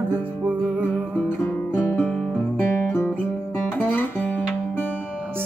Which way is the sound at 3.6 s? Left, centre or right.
Left.